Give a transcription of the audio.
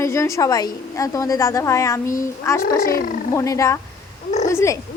সবাই, তোমাদের দাদা ভাই, আমি, আশপাশের বোনেরা, বুঝলে?